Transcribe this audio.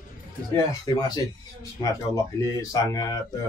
Ya, terima kasih. Masya Allah, ini sangat.